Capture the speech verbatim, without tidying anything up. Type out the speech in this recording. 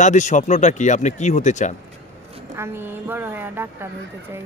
দাদির স্বপ্নটা কি, আপনি কি হতে চান? আমি বড় হয়ে ডাক্তার হইতে চাই।